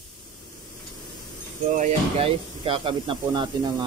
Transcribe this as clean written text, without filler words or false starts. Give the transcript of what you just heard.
So ayan guys, ikakabit na po natin ang